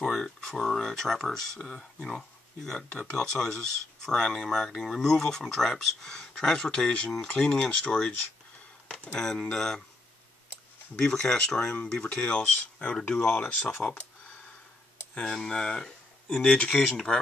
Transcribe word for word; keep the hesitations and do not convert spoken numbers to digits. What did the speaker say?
For for uh, trappers, uh, you know, you got uh, pelt sizes for handling and marketing, removal from traps, transportation, cleaning and storage, and uh, beaver castoreum, beaver tails, how to do all that stuff up. And uh, in the education department,